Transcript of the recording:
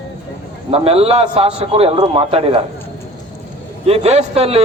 ನಮ್ಮೆಲ್ಲ ಶಾಸಕರು ಎಲ್ಲರೂ ಮಾತಾಡಿದ್ದಾರೆ. ಈ ದೇಶದಲ್ಲಿ.